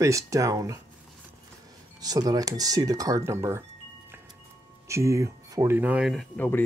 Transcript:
Face down so that I can see the card number. G49, nobody